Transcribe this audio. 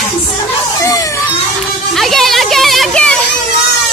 Again, again, again.